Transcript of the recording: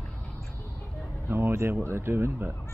No idea what they're doing, but